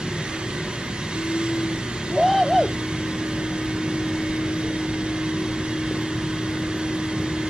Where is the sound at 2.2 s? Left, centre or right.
Centre.